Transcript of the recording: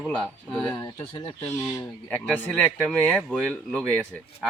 বলা? হ্যাঁ, একটা ছেলে একটা মেয়ে। একটা ছেলে একটা মেয়ে বইয়ের লোকে আছে।